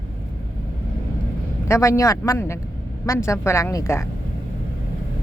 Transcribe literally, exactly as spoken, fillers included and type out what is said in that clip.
แต่ว่ายอดมันน่ะมันสำปะหลังนี่ก็